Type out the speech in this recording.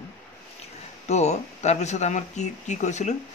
তো তাৰপিছত আমাৰ কি কি কৈছিলোঁ?